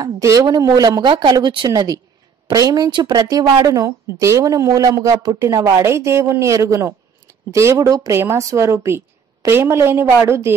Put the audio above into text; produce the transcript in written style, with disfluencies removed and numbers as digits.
దేవుని మూలముగా కలుగుచున్నది. ప్రేమించు ప్రతివాడును దేవుని మూలముగా పుట్టినవాడై దేవుణ్ణి ఎరుగును. దేవుడు ప్రేమస్వరూపి. ప్రేమ లేనివాడు.